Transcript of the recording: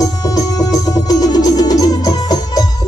(no speech)